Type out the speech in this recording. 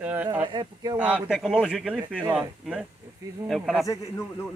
Não, é porque é uma a tecnologia que ele fez lá, né? Eu fiz um. É o cara... Quer dizer que